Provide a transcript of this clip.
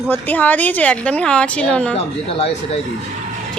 ভর্তি হাওয়া দিয়েছে, একদমই হাওয়া ছিল না। একদম যেটা লাগে সেটাই দিয়েছি।